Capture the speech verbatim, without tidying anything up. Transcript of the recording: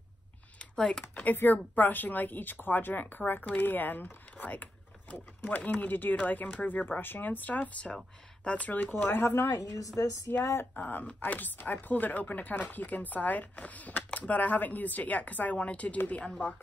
Like if you're brushing like each quadrant correctly and like what you need to do to like improve your brushing and stuff. So that's really cool. I have not used this yet. Um, I just, I pulled it open to kind of peek inside, but I haven't used it yet because I wanted to do the unboxing.